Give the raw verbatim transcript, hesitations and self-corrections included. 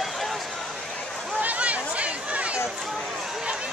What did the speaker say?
I don't think that's.